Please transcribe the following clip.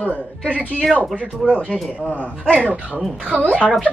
这是鸡肉，不是猪肉，谢谢。啊，哎呀，疼疼，擦着皮。